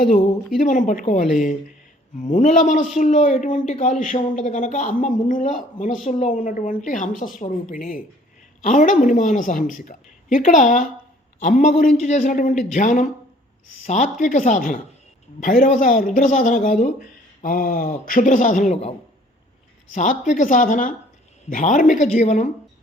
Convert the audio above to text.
ఇది మనం పట్టుకోవాలి. మునుల మనస్సుల్లో ఎటువంటి కాలుష్యం ఉండదు కనుక అమ్మ మునుల మనస్సుల్లో ఉన్నటువంటి హంసస్వరూపిణి, ఆవిడ మునిమానస హంసిక. ఇక్కడ అమ్మ గురించి చేసినటువంటి ధ్యానం సాత్విక సాధన, భైరవ రుద్ర సాధన కాదు, క్షుద్ర సాధనలు కావు. సాత్విక సాధన, ధార్మిక జీవనం.